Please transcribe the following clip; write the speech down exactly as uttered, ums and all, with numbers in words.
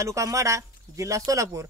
तालुका माढा, जिल्हा सोलापूर.